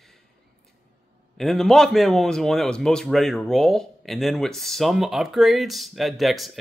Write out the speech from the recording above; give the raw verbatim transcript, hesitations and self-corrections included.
And then the Mothman one was the one that was most ready to roll. And then with some upgrades, that deck's